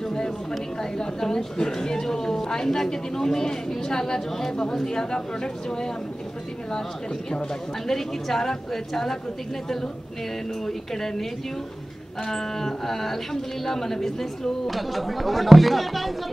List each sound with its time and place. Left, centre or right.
0.1 s a woman's voice: left
7.8 s speech: centre
12.3 s speech: centre
14.7 s speech: centre